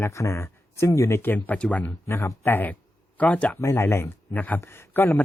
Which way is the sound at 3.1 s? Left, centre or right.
Left.